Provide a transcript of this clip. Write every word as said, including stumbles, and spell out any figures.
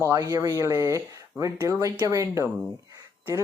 ஆகியவைகளே வீட்டில் வைக்க வேண்டும். திரு.